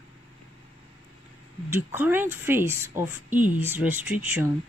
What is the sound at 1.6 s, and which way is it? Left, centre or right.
A woman's voice, centre.